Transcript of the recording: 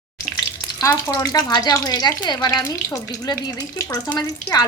আর ফোড়নটা ভাজা হয়ে গেছে, এবারে আমি সবজিগুলো দিয়ে দিচ্ছি। প্রথমে দিচ্ছি আলু।